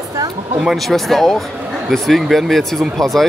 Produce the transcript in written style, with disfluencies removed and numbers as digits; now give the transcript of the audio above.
Und meine Schwester auch. Deswegen werden wir jetzt hier so ein paar Seiten.